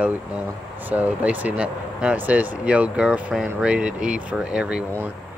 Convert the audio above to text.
Now. So basically now it says yo girlfriend rated E for everyone.